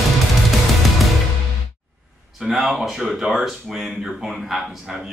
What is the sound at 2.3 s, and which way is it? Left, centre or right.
A man's voice, centre.